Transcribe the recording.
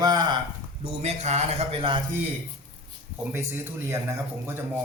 ว่าดูแม่ค้านะครับ เวลาที่ ผมไปซื้อทุเรียนนะครับ ผมก็จะมอง